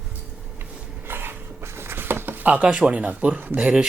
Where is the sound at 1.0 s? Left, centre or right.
Right.